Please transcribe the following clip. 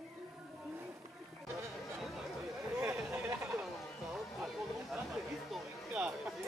Algo nunca antes visto, venga.